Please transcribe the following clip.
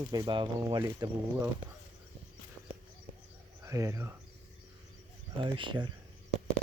May bagong maliit na bunga oh. Ayan oh. Ayos yan.